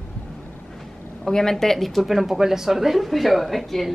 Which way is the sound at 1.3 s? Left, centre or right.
Centre.